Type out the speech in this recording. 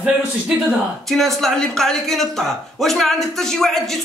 فيروس جديد ظهر. تينا صلاح اللي بقى عليك كاين الطعام، واش ما عندك حتى شي واحد تجي؟